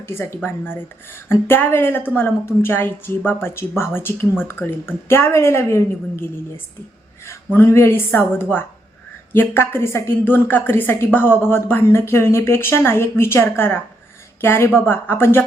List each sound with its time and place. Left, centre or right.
0.0 s a woman's voice: left